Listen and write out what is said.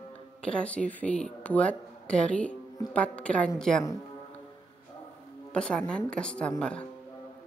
Kreasivi buat dari 4 keranjang pesanan customer.